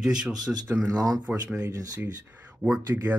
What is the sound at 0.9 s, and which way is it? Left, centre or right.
Speech, right.